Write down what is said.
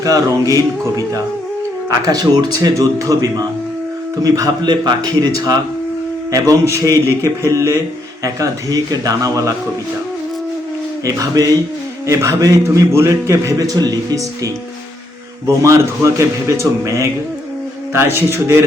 রঙিন কবিতা। আকাশে উঠছে যুদ্ধ বিমান, তুমি ভাবলে পাখির ঝাঁক এবং সেই লিখে ফেললে একাধিক ডানাওয়ালা কবিতা। এভাবেই এভাবেই তুমি বুলেটকে ভেবেছ লিপস্টিক, বোমার ধোঁয়াকে ভেবেছ মেঘ। তাই শিশুদের।